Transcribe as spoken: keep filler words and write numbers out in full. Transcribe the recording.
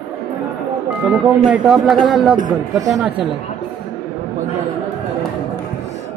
कबो कबो मैटवा पे लगला लग गल, पता ना चलल। फंस जाला ना।